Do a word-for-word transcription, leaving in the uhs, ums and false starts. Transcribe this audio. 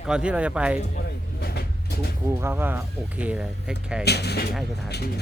ก่อนที่เราจะไปครูครูเขาก็โอเคเลย take care อย่างดีให้สถานที่